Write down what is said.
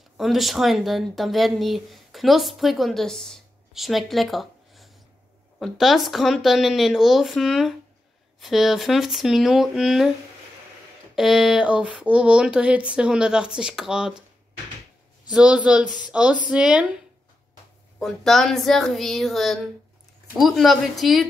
Und bestreuen, dann werden die knusprig und es schmeckt lecker. Und das kommt dann in den Ofen für 15 Minuten auf Ober- und Unterhitze 180 Grad. So soll's aussehen. Und dann servieren. Guten Appetit!